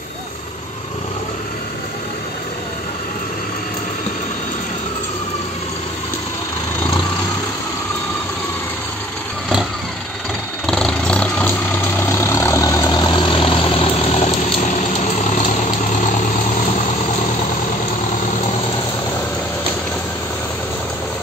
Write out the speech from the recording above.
(no speech)